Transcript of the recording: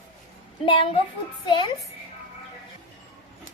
Mango food sense.